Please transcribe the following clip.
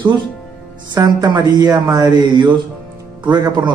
Jesús. Santa María, Madre de Dios, ruega por nosotros.